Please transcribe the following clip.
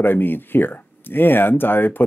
I mean here. And I put